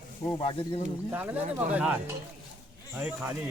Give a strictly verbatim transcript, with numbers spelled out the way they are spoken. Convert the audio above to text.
हो, बागेत गेला तुम्ही? नाही, खाली.